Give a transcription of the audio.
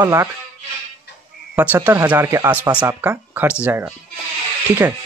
6,75,000 के आसपास आपका खर्च जाएगा, ठीक है।